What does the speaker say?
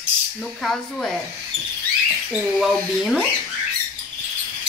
No caso é o albino.